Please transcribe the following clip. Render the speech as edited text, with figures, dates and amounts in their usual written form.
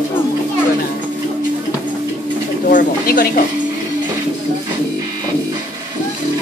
Adorable. Nico, Nico.